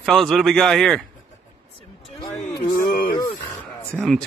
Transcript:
Fellas, what do we got here? Tsi'mtus.